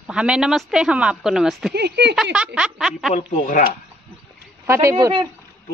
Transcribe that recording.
हमें नमस्ते, हम आपको नमस्ते। पीपल पोखरा। फतेहपुर।